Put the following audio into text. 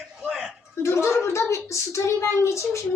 Dur dur, burada bir story'yi ben geçeyim şimdi.